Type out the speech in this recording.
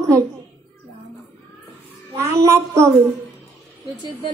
Mukherjee. Ramnath Kovind. Which is the